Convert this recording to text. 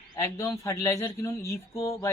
একদম ফার্টিলাইজার কিনুন, ইফকো বা।